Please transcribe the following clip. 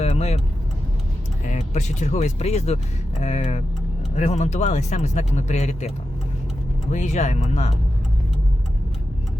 Ми першочерговість проїзду регламентували саме знаками пріоритету. Виїжджаємо на